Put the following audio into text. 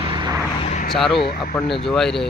ચારો આપણને જોવાઈ રહ્યો.